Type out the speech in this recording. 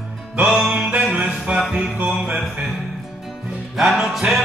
Donde no es fácil converger, la noche.